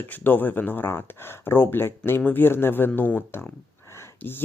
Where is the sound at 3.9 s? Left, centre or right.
Left.